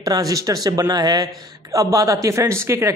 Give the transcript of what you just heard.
Transistor से बना है। अब बात आती है फ्रेंड्स इसके।